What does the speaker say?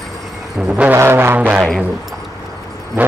He's a good all-around guy. He's